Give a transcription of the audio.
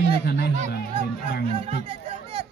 នៅខាងនេះបាទរៀងបាំងបន្តិច។